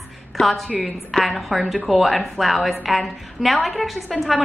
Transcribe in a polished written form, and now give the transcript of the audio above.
cartoons and home decor and flowers, and now I can actually spend time on